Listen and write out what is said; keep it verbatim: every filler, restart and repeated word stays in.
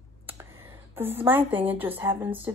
This is my thing. It just happens to